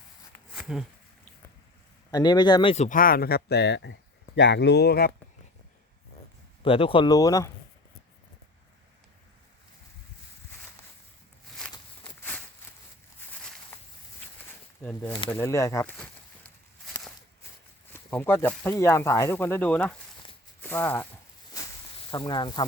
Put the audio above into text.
อันนี้ไม่ใช่ไม่สุภาพนะครับ แต่อยากรู้ครับ เผื่อทุกคนรู้เนาะ เดินเดินไปเรื่อยๆครับ ผมก็จะพยายามถ่ายให้ทุกคนได้ดูนะ ว่า ทำงานทำ